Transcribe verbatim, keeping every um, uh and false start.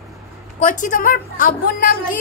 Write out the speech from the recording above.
করছি তোমার আব্বুর নাম কি?